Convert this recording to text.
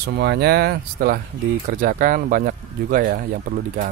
Semuanya setelah dikerjakan banyak juga ya yang perlu diganti.